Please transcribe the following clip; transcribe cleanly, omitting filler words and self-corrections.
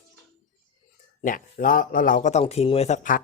เนี่ยแล้วเราก็ต้องทิ้งไว้สักพัก